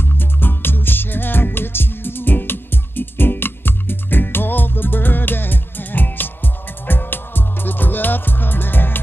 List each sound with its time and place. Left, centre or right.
0.0 s music: left